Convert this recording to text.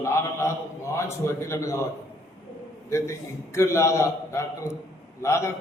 నాన్నలాగా మంచి వకీలను కావాలి, లేకపోతే ఇక్కడలాగా డాక్టర్ లాగా.